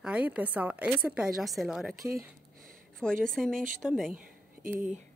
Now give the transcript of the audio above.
Aí, pessoal, esse pé de acelora aqui foi de semente também. E